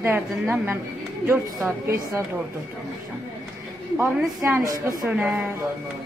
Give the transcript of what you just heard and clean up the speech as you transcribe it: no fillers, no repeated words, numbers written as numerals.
Dərdindən mən 4 saat, 5 saat orada oturmuşam. Bolnisanın işığı sönər.